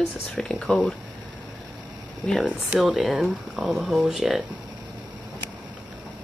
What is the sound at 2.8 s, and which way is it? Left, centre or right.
Speech, centre.